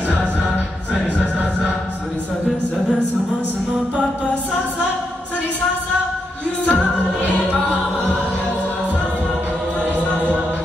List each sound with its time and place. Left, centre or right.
6.6 s music: left